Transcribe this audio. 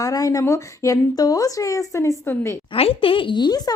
పారాయణము ఎంతో శ్రేయస్సునిస్తుంది. అయితే ఈ